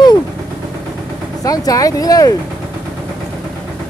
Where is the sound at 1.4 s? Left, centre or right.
Left.